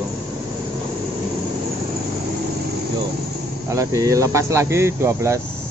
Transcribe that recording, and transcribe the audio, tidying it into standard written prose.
Yo. Kalau dilepas lagi 12.